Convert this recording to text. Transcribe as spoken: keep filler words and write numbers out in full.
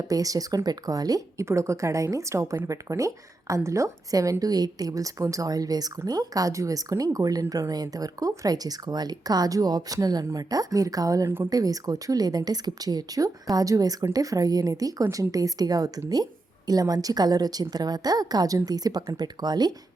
Paste చేసుకొని పెట్టుకోవాలి. ఇప్పుడు ఒక కడాయిని స్టవ్ పైన పెట్టుకొని అందులో seven to eight tablespoons oil వేసుకుని, కాజు వేసుకుని గోల్డెన్ బ్రౌన్ అయ్యేంత వరకు ఫ్రై చేసుకోవాలి. కాజు ఆప్షనల్ అనమాట, మీరు కావాలనుకుంటే వేసుకోవచ్చు, లేదంటే స్కిప్ చేయొచ్చు. కాజు వేసుకుంటే ఫ్రై అనేది కొంచెం టేస్టీగా అవుతుంది. ఇలా మంచి కలర్ వచ్చిన తర్వాత కాజుని తీసి పక్కన పెట్టుకోవాలి.